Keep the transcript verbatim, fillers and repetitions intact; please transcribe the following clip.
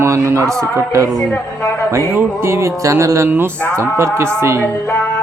ನಡೆಸಿಕೊಟ್ಟರು. ಮಯೂರ್ ಟಿವಿ ಚಾನೆಲನ್ನು ಸಂಪರ್ಕಿಸಿ.